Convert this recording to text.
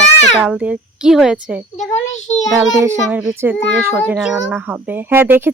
আজকে ডাল দিয়ে কি হয়েছে? ডাল দিয়ে শিমের বিচি দিয়ে সজনে রান্না হবে। হ্যাঁ দেখি।